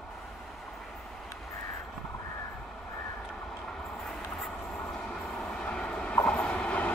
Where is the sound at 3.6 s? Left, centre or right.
Centre.